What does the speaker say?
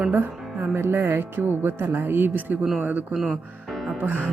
ಆಮೇಲೆ ಕ್ಯೂ ಗೊತ್ತಲ್ಲ, ಈ ಬಿಸಿಲಿಗೂ ಅದಕ್ಕೂ ಅಪ್ಪ.